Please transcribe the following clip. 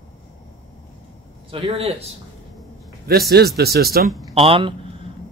So here it is. This is the system on.